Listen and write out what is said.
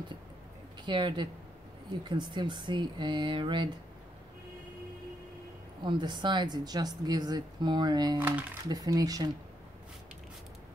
Care that you can still see red on the sides, it just gives it more definition.